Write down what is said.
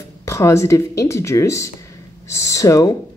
positive integers, so